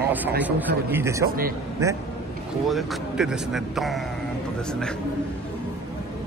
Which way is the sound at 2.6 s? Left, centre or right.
Centre.